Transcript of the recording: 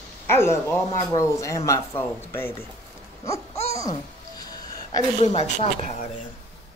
I love all my rolls and my folds, baby. I didn't bring my tripod in.